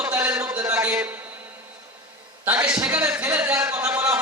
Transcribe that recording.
তেলের মধ্যে তাকে সেখানে ফেলে দেওয়ার কথা বলা।